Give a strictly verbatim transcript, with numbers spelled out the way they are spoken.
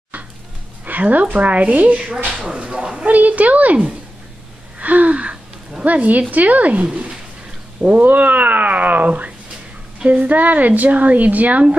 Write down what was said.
Hello, Bridie. What are you doing? What are you doing? Whoa! Is that a jolly jumper?